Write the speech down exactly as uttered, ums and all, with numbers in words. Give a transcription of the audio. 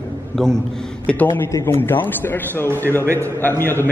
Going, they told me they're going downstairs, so they will wait at me at the.